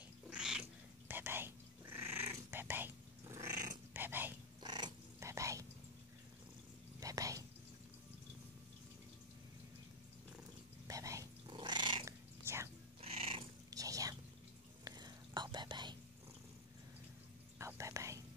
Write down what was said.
Pepe. Pepe. Pepe. Pepe. Pepe. Pepe. Yeah. Yeah, yeah. Oh, Pepe. Oh, Pepe.